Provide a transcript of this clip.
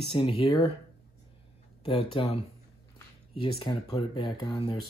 In here that you just kind of put it back on there.